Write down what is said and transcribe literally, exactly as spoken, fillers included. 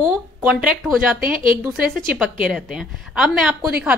वो कॉन्ट्रैक्ट हो जाते हैं, एक दूसरे से चिपक के रहते हैं। अब मैं आपको दिखा।